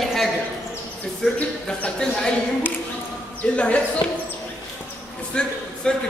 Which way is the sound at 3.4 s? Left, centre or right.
Centre.